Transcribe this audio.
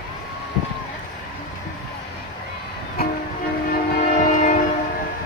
(no speech)